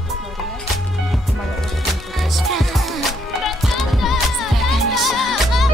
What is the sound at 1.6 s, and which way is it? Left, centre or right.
Music, centre.